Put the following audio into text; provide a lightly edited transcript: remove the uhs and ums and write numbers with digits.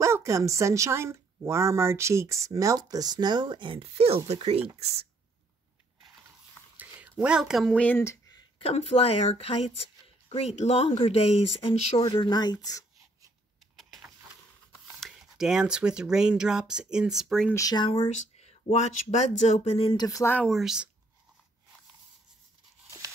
Welcome, sunshine, warm our cheeks, melt the snow and fill the creeks. Welcome, wind, come fly our kites, greet longer days and shorter nights. Dance with raindrops in spring showers, watch buds open into flowers.